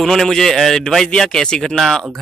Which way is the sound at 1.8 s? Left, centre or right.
Centre.